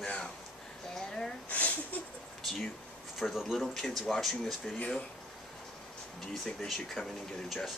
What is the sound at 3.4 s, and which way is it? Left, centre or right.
Speech, centre.